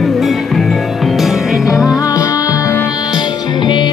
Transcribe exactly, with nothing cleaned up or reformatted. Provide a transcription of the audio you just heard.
And I